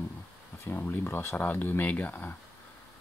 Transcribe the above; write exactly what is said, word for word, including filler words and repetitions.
Alla fine un libro sarà due mega. Eh.